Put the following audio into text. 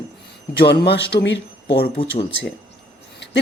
জন্মাষ্টমীর পর্ব চলছে।